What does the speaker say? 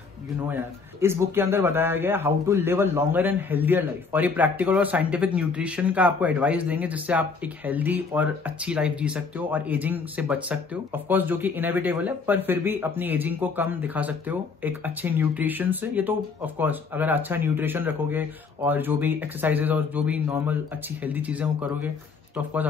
You know यार, इस book के अंदर बताया गया how to live a longer and healthier life, और ये प्रैक्टिकल और साइंटिफिक न्यूट्रिशन का आपको एडवाइस देंगे जिससे आप एक हेल्दी और अच्छी लाइफ जी सकते हो और एजिंग से बच सकते हो। ऑफकोर्स जो कि इनेविटेबल है, पर फिर भी अपनी एजिंग को कम दिखा सकते हो एक अच्छे न्यूट्रिशन से। ये तो ऑफकोर्स अगर अच्छा न्यूट्रिशन रखोगे और जो भी एक्सरसाइजेज और जो भी नॉर्मल अच्छी हेल्दी चीजें वो करोगे तो ऑफकोर्स।